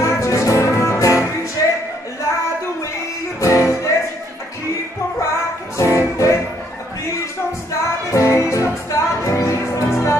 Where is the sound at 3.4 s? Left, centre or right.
Left.